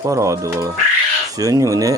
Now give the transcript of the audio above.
Порадувала. Сьогодні вони.